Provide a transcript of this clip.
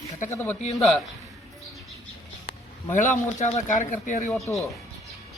ಘಟಕದ ವತಿಯಿಂದ ಮಹಿಳಾ ಮೋರ್ಚಾದ ಕಾರ್ಯಕರ್ತೆಯರು ಇವತ್ತು.